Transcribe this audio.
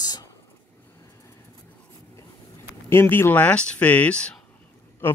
In the last phase of